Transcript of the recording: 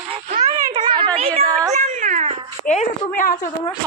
Tata দিয়ে দাও। এই তো তুমি আছো, তোমরা।